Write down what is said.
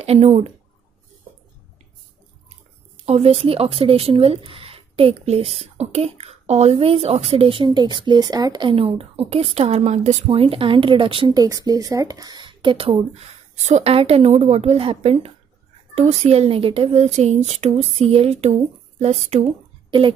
Anode, obviously oxidation will take place. Okay, always oxidation takes place at anode. Okay, star mark this point, and reduction takes place at cathode. So at anode what will happen? 2Cl negative will change to Cl2 plus 2 electron.